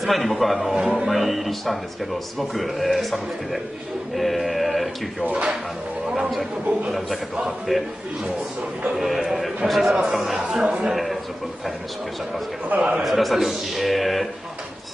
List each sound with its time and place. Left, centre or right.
0.0 s a man's voice: centre
0.7 s speech: centre
1.0 s a man's voice: centre
7.4 s a man's voice: centre
8.9 s a man's voice: centre
10.6 s a man's voice: right
10.9 s a man's voice: centre
12.6 s a man's voice: right
13.0 s a man's voice: centre